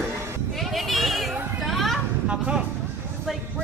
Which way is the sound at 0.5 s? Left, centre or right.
Centre.